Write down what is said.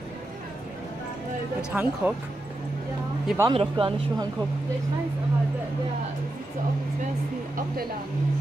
Mit Hancock? Ja. Hier waren wir doch gar nicht für Hancock. Ja, ich weiß, aber der sieht so aus, als wäre es auch der Laden.